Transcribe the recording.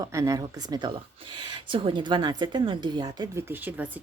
Енергокосметолог. Сьогодні 12.09.2025.